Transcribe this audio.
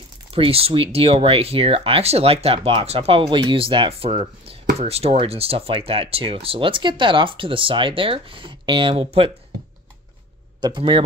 Pretty sweet deal right here. I actually like that box. I'll probably use that for storage and stuff like that too. So let's get that off to the side there, and we'll put the Premier.